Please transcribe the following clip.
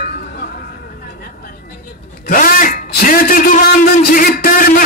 Так, Жети Дубандын жигиттери.